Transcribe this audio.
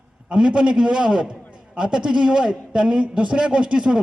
आम्ही पण एक युवा आहोत. आताचे जे युवा आहेत त्यांनी दुसऱ्या गोष्टी सोडून.